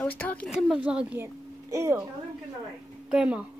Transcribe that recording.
I was talking to my vlog again. Ew. Tell him good night. Grandma.